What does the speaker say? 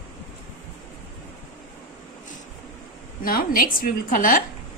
Now next we will color.